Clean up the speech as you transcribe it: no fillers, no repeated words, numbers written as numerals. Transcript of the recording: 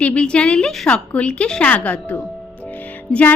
Table চ্যানেলে সকলকে স্বাগত। যারা